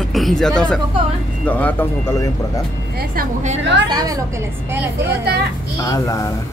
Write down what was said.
Ya estamos No, ahora estamos a enfocarlo bien por acá. Esa mujer no sabe lo que le espera el día de hoy. Y A la.